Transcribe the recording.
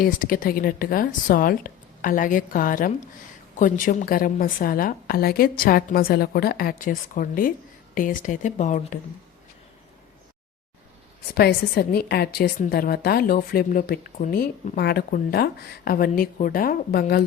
టేస్ట్కి తగినట్టుగా సాల్ట్, అలాగే కారం, కొంచెం గరం మసాలా, అలాగే చాట్ మసాలా కూడా యాడ్ చేసుకోండి. టేస్ట్ అయితే బాగుంటుంది. స్పైసెస్ అన్నీ యాడ్ చేసిన తర్వాత లో ఫ్లేమ్లో పెట్టుకుని మాడకుండా అవన్నీ కూడా.